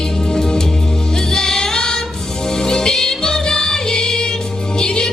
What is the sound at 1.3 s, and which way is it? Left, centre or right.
Music, centre.